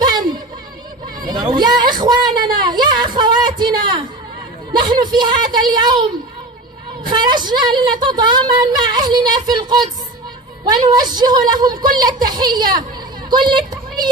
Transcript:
يا إخواننا، يا أخواتنا، نحن في هذا اليوم خرجنا لنتضامن مع أهلنا في القدس ونوجه لهم كل التحية، كل التحية.